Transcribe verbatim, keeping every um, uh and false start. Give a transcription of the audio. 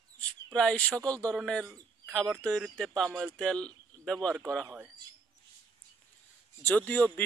প্রায় সকল ধরনের খাবার তৈরিতে পাম অয়েল তেল ব্যবহার করা হয়। যদিও।